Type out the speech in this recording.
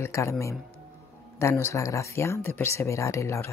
Carmen, danos la gracia de perseverar en la oración.